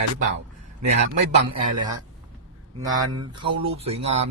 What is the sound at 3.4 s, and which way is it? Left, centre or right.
Speech, centre.